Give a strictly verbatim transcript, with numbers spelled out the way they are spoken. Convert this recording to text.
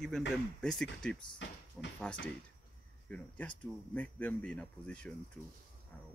Given them basic tips on first aid, you know, just to make them be in a position to uh,